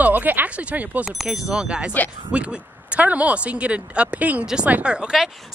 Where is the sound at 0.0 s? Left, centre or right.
Right.